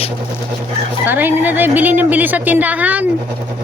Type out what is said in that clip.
Para hindi na tayo bili ng bili sa tindahan.